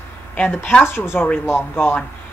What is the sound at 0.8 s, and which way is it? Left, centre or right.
Speech, left.